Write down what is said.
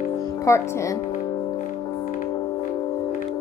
Part 10.